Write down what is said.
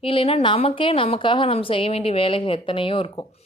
இல்லைன்னா நமக்கே நமக்காக நம்ம செய்ய வேண்டிய வேலைகள் எத்தனையோ இருக்கும்.